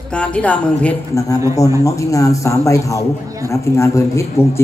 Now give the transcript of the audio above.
การธิดาเมืองเพชรนะครับแล้วก็น้องๆทีมงานสามใบเถานะครับทีมงานเพลินพิษวง